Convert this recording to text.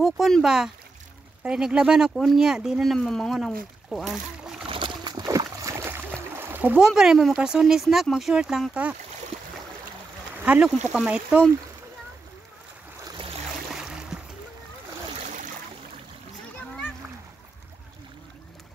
Hukon ba? Kaya naglaban ako unya, di na namamangon ang kuan. Hubon pa rin mo makasunis nak, mag-short lang ka. Halo kung po ka maitom.